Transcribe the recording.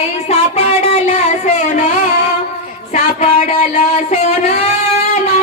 सापडलं सोनं, सापडलं सोनं.